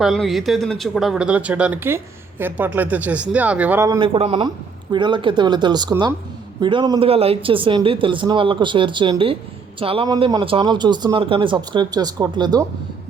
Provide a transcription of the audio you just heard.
రూపాయలను ఈ తేదీ నుంచి కూడా విడుదల చేయడానికి ఏర్పాట్లు అయితే చేసింది. ఆ వివరాలన్నీ కూడా మనం వీడియోలోకి అయితే వెళ్ళి తెలుసుకుందాం. వీడియోను ముందుగా లైక్ చేసేయండి, తెలిసిన వాళ్ళకు షేర్ చేయండి. చాలామంది మన ఛానల్ చూస్తున్నారు కానీ సబ్స్క్రైబ్ చేసుకోవట్లేదు.